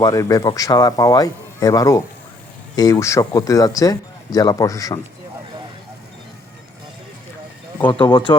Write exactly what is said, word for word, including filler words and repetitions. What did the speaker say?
ব্যাপক সাড়া পাওয়ায় এবারও এই উৎসব করতে যাচ্ছে জেলা প্রশাসন। গত বছর।